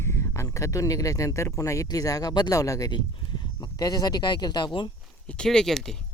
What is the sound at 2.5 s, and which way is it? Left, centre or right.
Speech, left.